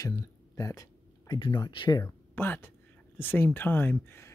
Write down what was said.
That I do not share. But at the same time,